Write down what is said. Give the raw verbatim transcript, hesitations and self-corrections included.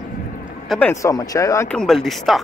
E beh, insomma, c'è anche un bel distacco.